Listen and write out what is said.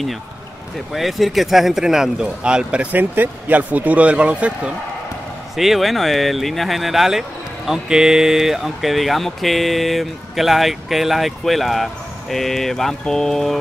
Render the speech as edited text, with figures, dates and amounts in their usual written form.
Niños. Se puede decir que estás entrenando al presente y al futuro del baloncesto, ¿no? Sí, bueno, en líneas generales, aunque digamos que las escuelas van por